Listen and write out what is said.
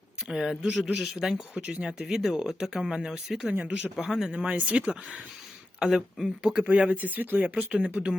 Дуже-дуже швиденько хочу зняти відео. От таке в мене освітлення, дуже погане, немає світла. Але поки появиться світло, я просто не буду.